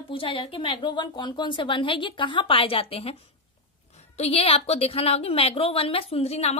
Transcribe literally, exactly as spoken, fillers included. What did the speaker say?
पूछा जाए कि मैंग्रोव वन कौन कौन से वन है, ये कहाँ पाए जाते हैं, तो ये आपको दिखाना होगा। मैंग्रोव वन में सुंदरी नामक।